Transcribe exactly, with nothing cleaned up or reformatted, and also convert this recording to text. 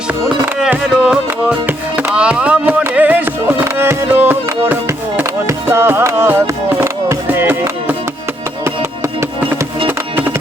শূন্যের ওপর, আমরে শূন্যের ওপর পোতা করে।